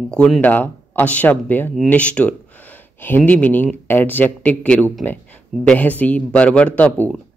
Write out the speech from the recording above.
गुंडा, असभ्य, निष्ठुर। हिंदी मीनिंग एडजेक्टिव के रूप में वहशी, बर्बरतापूर्ण।